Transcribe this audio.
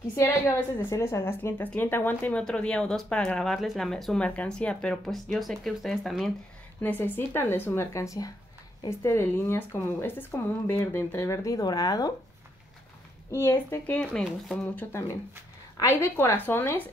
Quisiera yo a veces decirles a las clientas, clienta, aguánteme otro día o dos para grabarles su mercancía, pero pues yo sé que ustedes también necesitan de su mercancía. Este de líneas como, este es como un verde, entre verde y dorado. Y este que me gustó mucho también. Hay de corazones.